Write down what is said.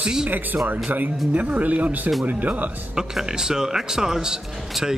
Seen xargs, I never really understand what it does. Okay, so xargs